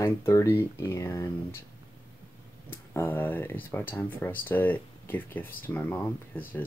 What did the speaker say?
9:30, and it's about time for us to give gifts to my mom because it